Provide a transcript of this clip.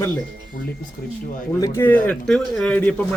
അല്ലേ? പുള്ളിക്ക് സ്ക്രിപ്റ്റ് പുള്ളിക്ക് 8 ഇടിയപ്പം.